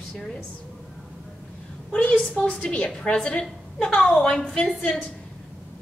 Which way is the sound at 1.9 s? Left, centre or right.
Centre.